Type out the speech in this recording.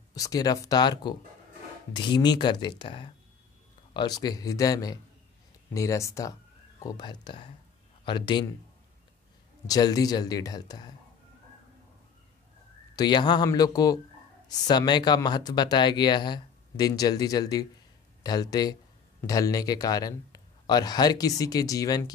उसके रफ्तार को धीमी कर देता है और उसके हृदय में नीरसता को भरता है और दिन जल्दी जल्दी ढलता है। तो यहाँ हम लोग को समय का महत्व बताया गया है, दिन जल्दी जल्दी ढलने के कारण, और हर किसी के जीवन।